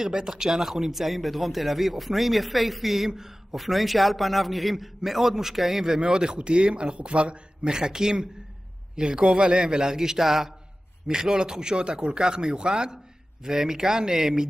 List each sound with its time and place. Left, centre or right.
0.1 s a man's voice: centre